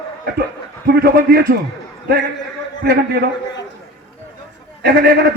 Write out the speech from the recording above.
একটু তুমি টোকন দিয়েছো তো এখানে দিয়ে দাও, এখানে।